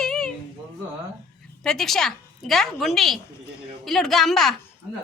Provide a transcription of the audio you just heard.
ಪ್ರತೀಕ್ಷಾ, ಗ ಗುಂಡಿ, ಇಲ್ಲಿ ಹುಡ್ಗ ಅಂಬ.